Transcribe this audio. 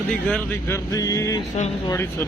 गर्दी गर्दी गर्दी सणसवाडी.